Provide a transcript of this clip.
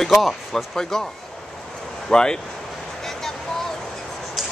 Golf. Let's play golf. Right?